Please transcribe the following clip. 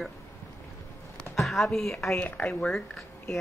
A hobby, I work.